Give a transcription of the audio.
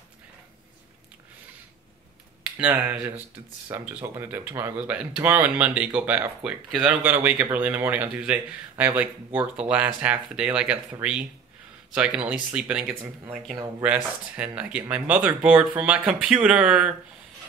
Nah, I'm just hoping that tomorrow goes by. And tomorrow and Monday go by off quick, because I don't got to wake up early in the morning on Tuesday. I have, like, worked the last half of the day, like at 3, so I can at least sleep in and get some, like, you know, rest, and I get my motherboard for my computer.